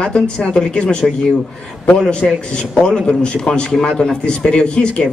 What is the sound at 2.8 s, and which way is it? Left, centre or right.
A woman's voice, centre.